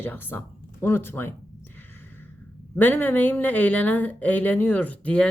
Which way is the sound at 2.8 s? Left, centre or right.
Left.